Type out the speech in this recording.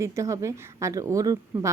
দিতে হবে। আর ওর।